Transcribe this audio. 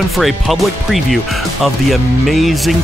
For a public preview of the amazing